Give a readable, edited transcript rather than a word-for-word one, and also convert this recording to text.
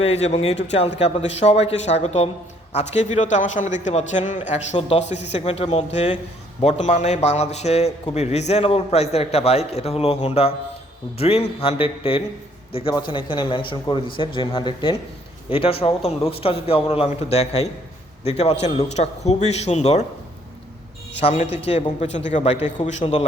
Page এবং YouTube channel থেকে আপনাদের সবাইকে স্বাগতম। আজকে ভিডিওতে আমার সামনে দেখতে পাচ্ছেন 110 সিসি সেগমেন্টের মধ্যে বর্তমানে বাংলাদেশে খুবই রিজনেবল প্রাইসের একটা বাইক। এটা হলো হোন্ডা ড্রিম 110। দেখতে পাচ্ছেন এখানে মেনশন করে দিচ্ছে ড্রিম 110। এটার সর্বপ্রথম লুকসটা যদি ওভারঅল আমি একটু দেখাই, দেখতে পাচ্ছেন লুকসটা খুবই সুন্দর, সামনে থেকে এবং পেছন থেকে বাইকটা খুবই সুন্দর।